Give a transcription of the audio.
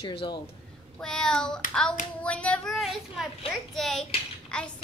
Years old? Well, whenever it's my birthday, I